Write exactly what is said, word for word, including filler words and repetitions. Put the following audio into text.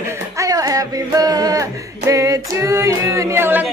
Ayo, happy birthday to you. Ini yang ulang.